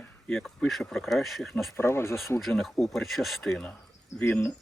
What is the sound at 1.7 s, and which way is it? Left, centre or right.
Speech, left.